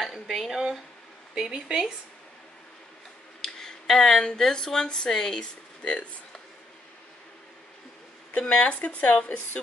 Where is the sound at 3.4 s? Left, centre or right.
Centre; by 6.0 s left.